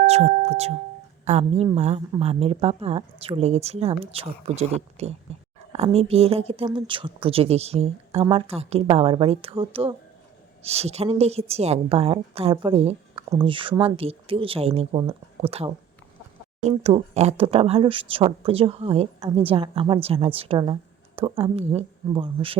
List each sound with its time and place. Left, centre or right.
0.0 s speech: right